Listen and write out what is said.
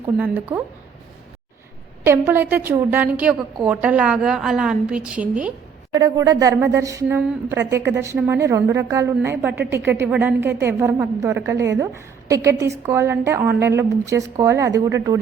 కున్నందుకు. Temple అయితే చూడడానికి ఒక కోటలాగా అలా అనిపించింది. ఇక్కడ కూడా ధర్మ దర్శనం, ప్రత్యేక దర్శనం అని రెండు రకాలు ఉన్నాయి. బట్ టికెట్ ఇవ్వడానికి అయితే ఎవరు మాకు దొరకలేదు. టికెట్ తీసుకోవాలంటే ఆన్లైన్లో బుక్ చేసుకోవాలి. అది కూడా 2